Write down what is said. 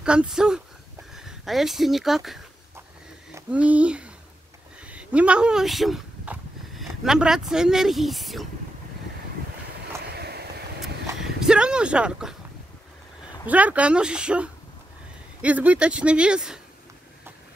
К концу, а я все никак не могу, в общем, набраться энергии и сил. Все равно жарко. Жарко, оно же еще избыточный вес.